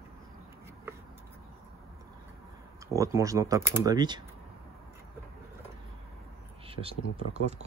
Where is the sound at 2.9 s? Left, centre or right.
Centre.